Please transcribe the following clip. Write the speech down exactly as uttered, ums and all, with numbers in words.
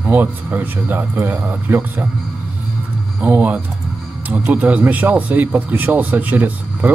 Вот, короче, да, то я отвлекся. Вот. Вот тут размещался и подключался через